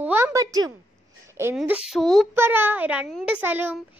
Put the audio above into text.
പോവാൻ പറ്റും. എന്ത് സൂപ്പറാ രണ്ട് സ്ഥലവും.